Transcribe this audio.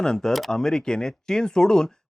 नंतर अमेरिकेने चीन सोडून.